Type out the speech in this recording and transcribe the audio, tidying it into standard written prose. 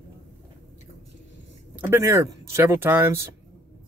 I've been here several times.